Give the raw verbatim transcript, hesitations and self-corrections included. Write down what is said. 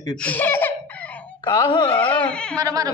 का हो? मारो मारो।